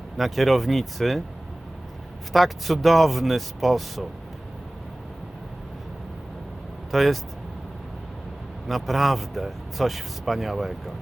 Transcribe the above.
Na kierownicy w tak cudowny sposób. To jest naprawdę coś wspaniałego.